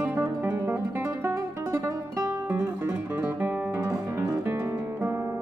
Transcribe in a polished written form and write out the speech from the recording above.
(no speech)